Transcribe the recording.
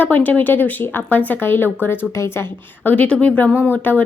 पंचमीच्या दिवशी आपण सकाळी लवकरच उठायचं आहे. अगदी तुम्ही ब्रह्ममुहूर्तावर.